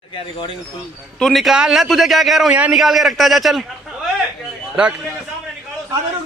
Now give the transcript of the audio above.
तू निकाल ना, तुझे क्या कह रहा हूँ, यहाँ निकाल के रखता जा, चल रख।